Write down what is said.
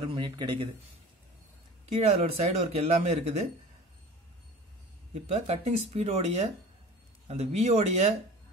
Minute கிடைக்குது. கீழே அதில் ஒரு சைடு ஒர்க் எல்லாமே இருக்குது. இப்போ கட்டிங் ஸ்பீடோடைய அந்த வியோடைய.